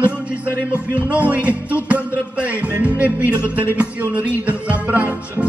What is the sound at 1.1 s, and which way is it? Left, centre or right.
Music, right.